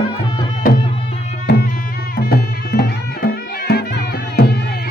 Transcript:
(no speech)